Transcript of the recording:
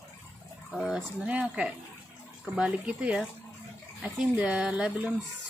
Sebenarnya kayak kebalik gitu ya. I think the labellum.